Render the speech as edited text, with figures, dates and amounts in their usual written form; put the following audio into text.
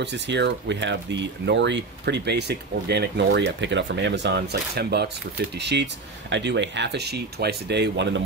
Here we have the nori, pretty basic organic nori. I pick it up from Amazon. It's like 10 bucks for 50 sheets. I do a half a sheet twice a day, one in the